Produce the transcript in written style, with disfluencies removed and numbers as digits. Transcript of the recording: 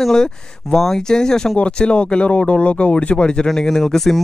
നിങ്ങൾ വാങ്ങിച്ചതിന് ശേഷം കുറച്ച് ലോക്കൽ റോഡുകളിലൊക്കെ ഓടിച്ച് പഠിച്ചിട്ടുണ്ടെങ്കിൽ നിങ്ങൾക്ക്.